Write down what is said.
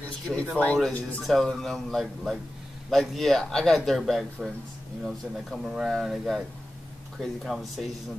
Straightforward is just telling them like yeah, I got dirtbag friends. You know what I'm saying? They come around, they got crazy conversations.